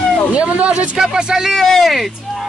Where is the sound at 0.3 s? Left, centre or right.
Right.